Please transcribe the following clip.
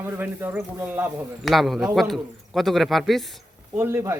আমার ভাই নিতে পারবে, গরুর লাভ হবে। লাভ হবে। কত লাভবান গরু। কত করে per piece? Only ভাই।